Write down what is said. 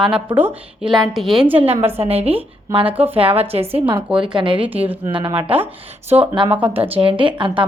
కానప్పుడు ఇలాంటి Angel numbers అనేవి మనకు ఫేవర్ చేసి మన కోరిక అనేది తీరుతుందన్నమాట. సో నమ్మకంతో చేయండి, అంతా.